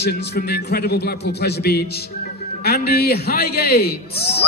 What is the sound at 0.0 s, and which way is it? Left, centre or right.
A man's voice, left.